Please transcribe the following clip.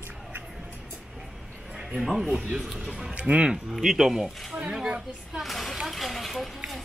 え、マンゴーって柚子買っちゃおうかな。うん、いいと思う。これもディスカウント2つの50円。